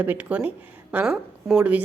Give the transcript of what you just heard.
పెట్టుకొని మనం 3 విజిల్స్.